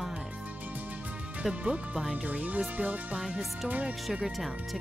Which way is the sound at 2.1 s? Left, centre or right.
Right.